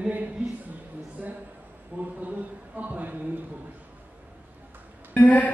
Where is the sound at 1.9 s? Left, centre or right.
Right.